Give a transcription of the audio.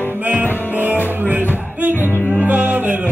Memories.